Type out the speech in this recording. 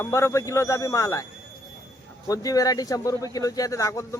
100 रुपये किलोचा बी माल आहे. कोणती व्हेरायटी 100 रुपये किलोची आहे ते दाखवतो.